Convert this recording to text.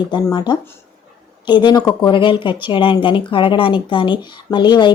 అనమాట. ఏదైనా ఒక కూరగాయలు కట్ చేయడానికి కానీ, కడగడానికి కానీ, మళ్ళీ.